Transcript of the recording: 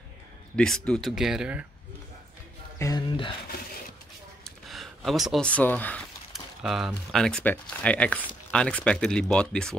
These two together. And I was also unexpectedly bought this